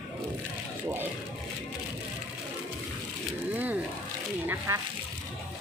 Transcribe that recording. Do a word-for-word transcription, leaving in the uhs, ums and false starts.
สวย อืม นี่นะคะ